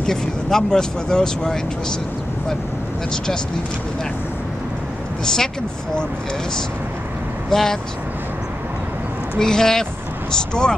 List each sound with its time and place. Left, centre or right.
0.0 s speech: centre
5.2 s speech: centre
7.4 s speech: centre
9.4 s speech: centre